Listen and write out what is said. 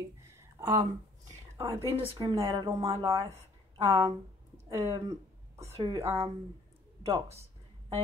I've been discriminated all my life through docs.